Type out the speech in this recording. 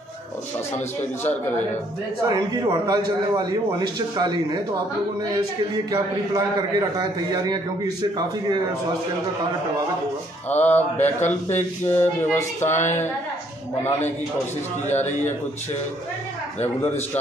और शासन इस पर विचार करेगा। सर, इनकी जो हड़ताल चलने वाली है वो अनिश्चितकालीन है, तो आप लोगों ने इसके लिए क्या प्री प्लान करके रखा है तैयारियां, क्योंकि इससे काफ़ी स्वास्थ्य केंद्र का कार्य प्रभावित होगा। वैकल्पिक व्यवस्थाएं बनाने की कोशिश की जा रही है, कुछ रेगुलर स्टाफ।